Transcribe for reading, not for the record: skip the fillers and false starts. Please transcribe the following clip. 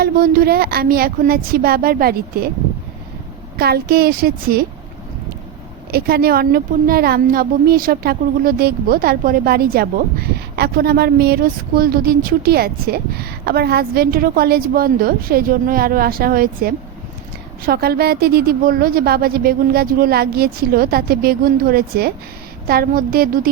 বন্ধুরা, আমি এখন আছি বাবার বাড়িতে। কালকে এসেছি। এখানে অন্নপূর্ণা, রামনবমী এসব ঠাকুরগুলো দেখব, তারপরে বাড়ি যাব। এখন আমার মেয়েরও স্কুল দুদিন ছুটি আছে, আবার হাজব্যান্ডেরও কলেজ বন্ধ, সেই জন্যই আরও আসা হয়েছে। সকালবেলাতে দিদি বলল যে বাবা যে বেগুন গাছগুলো লাগিয়েছিল তাতে বেগুন ধরেছে, তার মধ্যে দু